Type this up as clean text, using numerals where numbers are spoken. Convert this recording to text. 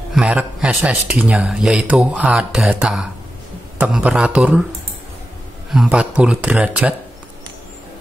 Merek SSD-nya yaitu Adata. Temperatur 40 derajat.